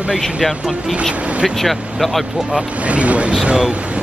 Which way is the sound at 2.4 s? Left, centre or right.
Right.